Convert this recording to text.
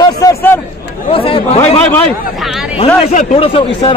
Sir sir भाई भाई भाई सर थोड़ा सा सर।